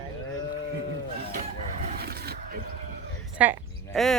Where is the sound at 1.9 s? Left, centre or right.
Right.